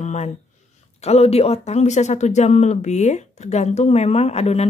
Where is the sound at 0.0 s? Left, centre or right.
Left.